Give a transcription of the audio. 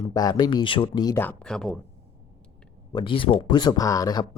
18 ไม่มีชุดนี้ดับครับผม วันที่ 16 พฤษภานะครับ